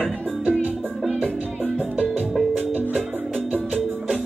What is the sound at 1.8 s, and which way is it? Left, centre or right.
Music, right.